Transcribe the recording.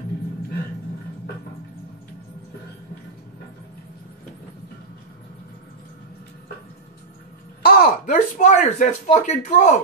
Ah, they're spiders! That's fucking gross!